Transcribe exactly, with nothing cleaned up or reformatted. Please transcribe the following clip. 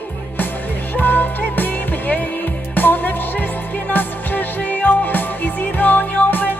Rzeczy w niej mniej, one wszystkie nas przeżyją i z ironią.